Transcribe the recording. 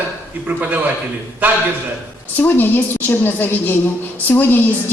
И преподаватели. Так держать. Сегодня есть учебное заведение, сегодня есть.